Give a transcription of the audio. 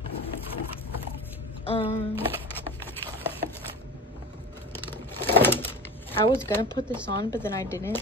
I was gonna put this on, but then I didn't.